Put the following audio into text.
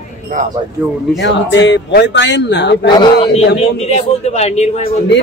না ভাই, কেউ আপনি ভয় পায়েন না, বলতে পারেন, নির্ভয় বলতে।